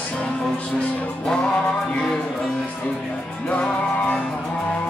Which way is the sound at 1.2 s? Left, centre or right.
Centre.